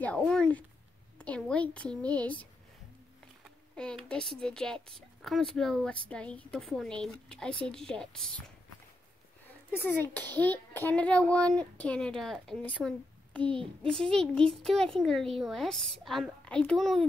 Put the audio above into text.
The orange and white team is. And this is the Jets. Comments below what's the full name. I say Jets. This is a Canada one, Canada, and this one, these two I think are the U.S. I don't know.